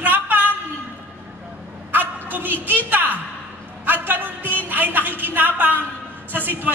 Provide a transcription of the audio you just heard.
Nahihirapan at kumikita at ganun din ay nakikinabang sa sitwasyon.